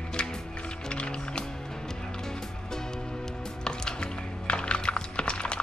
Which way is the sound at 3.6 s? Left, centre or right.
Left.